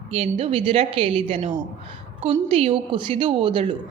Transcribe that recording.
ಎಂದು ವಿದುರ ಕೇಳಿದನು. ಕುಂತಿಯು ಕುಸಿದು ಹೋದಳು.